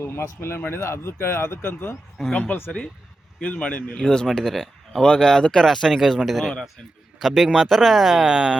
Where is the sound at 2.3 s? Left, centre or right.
Left.